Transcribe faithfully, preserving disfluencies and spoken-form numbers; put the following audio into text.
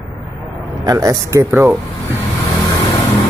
L S G bro.